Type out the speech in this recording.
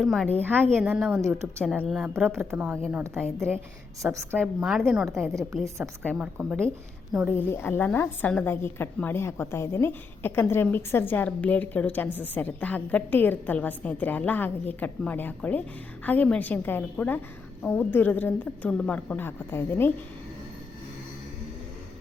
ಮಾಡಿ. ಹಾಗೆ ನನ್ನ ಒಂದು ಯೂಟ್ಯೂಬ್ ಚಾನಲ್ನ ಪ್ರಪ್ರಥಮವಾಗಿ ನೋಡ್ತಾ ಇದ್ದರೆ, ಸಬ್ಸ್ಕ್ರೈಬ್ ಮಾಡದೆ ನೋಡ್ತಾ ಇದ್ದರೆ, ಪ್ಲೀಸ್ ಸಬ್ಸ್ಕ್ರೈಬ್ ಮಾಡ್ಕೊಂಬಿಡಿ. ನೋಡಿ, ಇಲ್ಲಿ ಅಲ್ಲನ ಸಣ್ಣದಾಗಿ ಕಟ್ ಮಾಡಿ ಹಾಕೋತಾ ಇದ್ದೀನಿ. ಯಾಕಂದರೆ mixer jar blade ಕೆಡೋ chances ಇರುತ್ತೆ, ಹಾಗೆ ಗಟ್ಟಿ ಇರುತ್ತಲ್ವ ಸ್ನೇಹಿತರೆ ಅಲ್ಲ, ಹಾಗಾಗಿ ಕಟ್ ಮಾಡಿ ಹಾಕ್ಕೊಳ್ಳಿ. ಹಾಗೆ ಮೆಣಸಿನ್ಕಾಯನ್ನು ಕೂಡ ಉದ್ದು ಇರೋದ್ರಿಂದ ತುಂಡು ಮಾಡ್ಕೊಂಡು ಹಾಕೋತಾ ಇದ್ದೀನಿ.